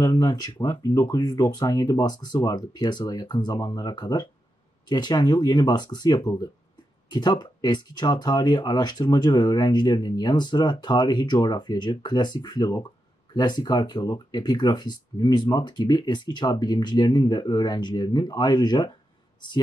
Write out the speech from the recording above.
Yayınlarından çıkma 1997 baskısı vardı piyasada yakın zamanlara kadar. Geçen yıl yeni baskısı yapıldı. Kitap eski çağ tarihi araştırmacı ve öğrencilerinin yanı sıra tarihi coğrafyacı, klasik filolog, klasik arkeolog, epigrafist, nümizmat gibi eski çağ bilimcilerinin ve öğrencilerinin ayrıca